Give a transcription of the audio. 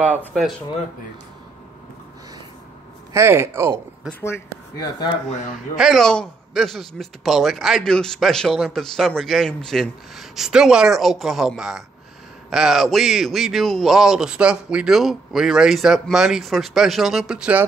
About Special Olympics. Hey, oh, this way? Yeah, that way on your. Hello, this is Mr. Pollock. I do Special Olympics Summer Games in Stillwater, Oklahoma. We do all the stuff we do. We raise up money for Special Olympics out.